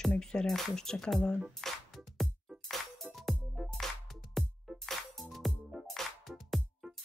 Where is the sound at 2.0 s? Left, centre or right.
Centre.